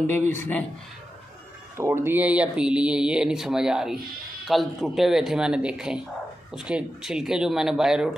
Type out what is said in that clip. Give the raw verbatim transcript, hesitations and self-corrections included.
अंडे भी इसने तोड़ दिए या पी लिए, ये नहीं समझ आ रही। कल टूटे हुए थे, मैंने देखे उसके छिलके जो मैंने बाहर उठा।